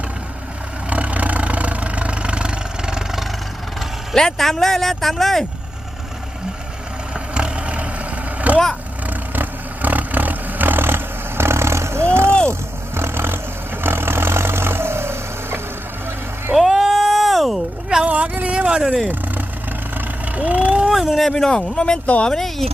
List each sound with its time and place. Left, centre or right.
0.9 s vehicle: right; by 3.2 s centre
4.1 s speech: centre
7.3 s vehicle: right
16.6 s a sound: centre
18.0 s a sound: right
20.3 s vehicle: right
20.9 s speech: centre
22.0 s speech: left
22.3 s speech: centre